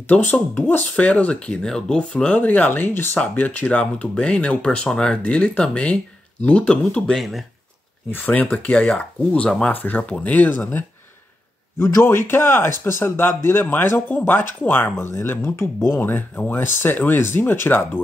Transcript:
Então são duas feras aqui, né? O Dolph Lundgren, além de saber atirar muito bem, né? O personagem dele também luta muito bem, né? Enfrenta aqui a Yakuza, a máfia japonesa, né? E o John Wick, a especialidade dele é mais o combate com armas, né? Ele é muito bom, né? É um exímio atirador.